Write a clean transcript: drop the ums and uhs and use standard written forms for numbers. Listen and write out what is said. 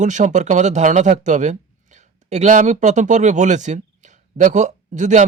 গুণ সম্পর্কে আমাদের ধারণা থাকতে হবে। এগুলা আমি প্রথম পর্বে বলেছি। দেখো, যদি